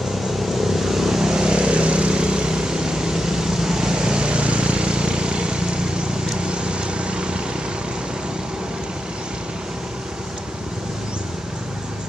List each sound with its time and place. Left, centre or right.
0.5 s vehicle: centre; by 7.4 s right